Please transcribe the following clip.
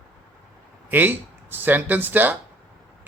এই সেন্টেন্সটা।